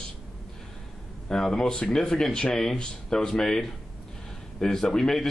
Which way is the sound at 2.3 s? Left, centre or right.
Left.